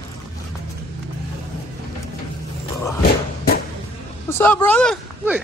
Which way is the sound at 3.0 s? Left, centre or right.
Left.